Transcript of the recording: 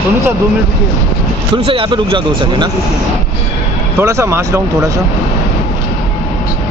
Sonu sir 2 minute रुकिए। Sonu sir यहाँ पे रुक जाओ 2 सेकंड ना, थोड़ा सा मास्क डाउन थोड़ा सा।